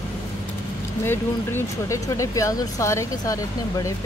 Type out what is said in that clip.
मैं ढूंढ रही हूँ छोटे छोटे प्याज और सारे के सारे इतने बड़े।